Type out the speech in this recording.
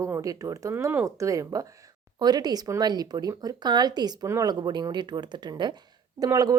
കൂടി ഇട്ട് കൊടുത്ത് ഒന്ന് മൂത്ത് വരുമ്പോൾ 1 ടീസ്പൂൺ മല്ലിപ്പൊടിയും ഒരു 1/4 ടീസ്പൂൺ മുളക് പൊടിയും കൂടി ഇട്ട് കൊടുത്തിട്ടുണ്ട്. ഇത് മുളക്